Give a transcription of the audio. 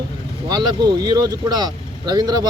వాళ్లకు ఈరోజు కూడా రవీంద్ర.